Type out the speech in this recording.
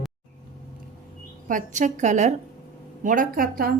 பச்சை கலர் முடக்கத்தான்.